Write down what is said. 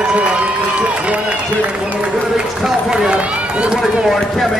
6'1" junior from Laguna Beach, California, number 24, Cami.